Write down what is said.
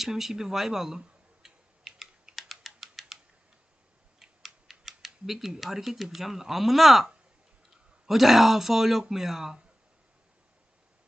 Geçmemiş gibi vibe aldım. Bekle, hareket yapacağım da. Amına! Hoca ya, faul yok mu ya?